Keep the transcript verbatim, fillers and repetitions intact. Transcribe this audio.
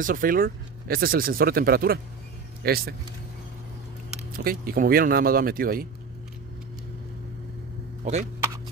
Sensor failure. Este es el sensor de temperatura. Este. Ok. Y como vieron, nada más va metido ahí. Ok.